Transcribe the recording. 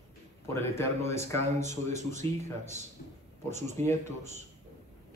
Por el eterno descanso de sus hijas, por sus nietos.